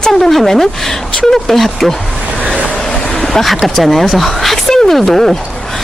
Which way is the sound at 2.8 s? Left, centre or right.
Centre.